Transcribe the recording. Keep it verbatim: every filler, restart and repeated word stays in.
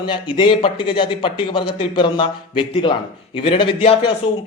ഇതേ പട്ടികജാതി പട്ടികവർഗത്തിൽ പിറന്ന വ്യക്തികളാണ്. ഇവരുടെ വിദ്യാഭ്യാസവും.